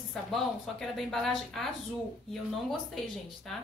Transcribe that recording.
Sabão, só que era da embalagem azul e eu não gostei, gente, tá?